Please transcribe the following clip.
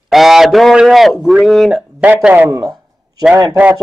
Dorial Green Beckham. Giant patch.